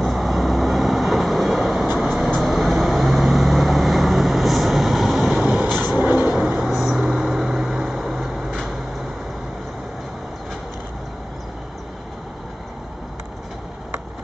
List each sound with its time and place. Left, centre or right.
0.0 s vehicle: centre
5.9 s vehicle: right
6.3 s vehicle: centre